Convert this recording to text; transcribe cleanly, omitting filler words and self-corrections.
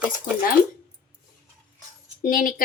వేసుకుందాం. నేను ఇక్కడ.